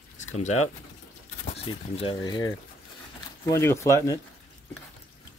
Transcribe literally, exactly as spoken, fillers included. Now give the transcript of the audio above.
This comes out. See, it comes out right here. If you want, you can flatten it.